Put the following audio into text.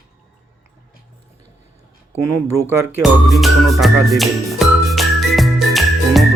কোনো ব্রোকারকে অগ্রিম কোনো টাকা দেবেন না। কোনো।